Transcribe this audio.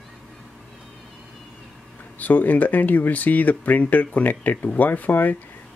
So in the end you will see the printer connected to Wi-Fi.